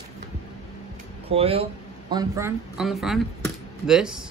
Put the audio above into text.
Coil on the front. This.